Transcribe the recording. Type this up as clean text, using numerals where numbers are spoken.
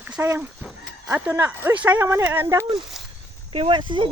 Sayang. Ato na. Uy, sayang man ang dahon. Kay wa siya.